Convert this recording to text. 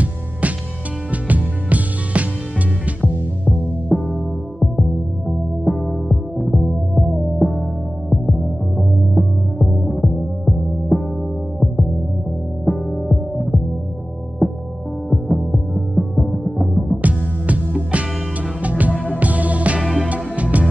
(no speech)